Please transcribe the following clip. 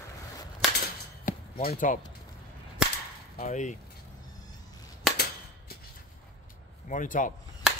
Morning top. Ahí. Morning top.